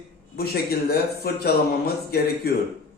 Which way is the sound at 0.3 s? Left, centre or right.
Left.